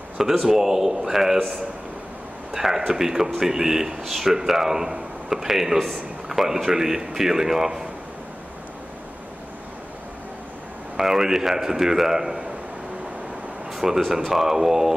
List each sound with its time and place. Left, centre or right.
0.2 s a man's voice: centre
2.5 s a man's voice: centre
5.8 s a man's voice: centre
6.2 s a man's voice: centre
11.0 s a man's voice: centre
13.7 s a man's voice: centre